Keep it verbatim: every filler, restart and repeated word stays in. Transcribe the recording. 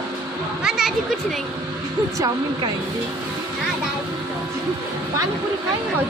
हाँ दादी कुछ नहीं। चाउमीन खाएंगे। हाँ दादी। पानी पूरी खाएंगे।